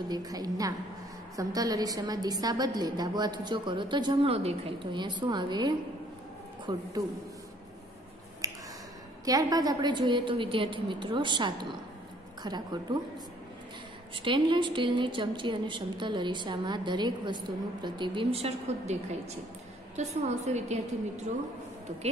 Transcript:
દેખાય? ના. સમતલ અરીસામાં દિશા બદલે, ડાબો હાથ ઊંચો કરો તો જમણો દેખાય. તો અહીંયા શું આવે? ખોટું. ત્યારબાદ આપણે જોઈએ તો વિદ્યાર્થી મિત્રો, સાતમો ખરા ખોટું. સ્ટેનલેસ સ્ટીલની ચમચી અને સમતલ અરીસામાં દરેક વસ્તુનું પ્રતિબિંબ સરખું જ દેખાય છે. તો શું આવશે વિદ્યાર્થી મિત્રો? તો કે